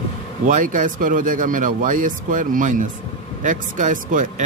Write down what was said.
y का square हो जाएगा मेरा y square minus x का स्क्वायर।